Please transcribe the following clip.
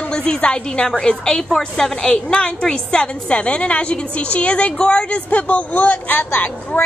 Lizzie's ID number is A4789377, and as you can see, she is a gorgeous pit bull. Look at that.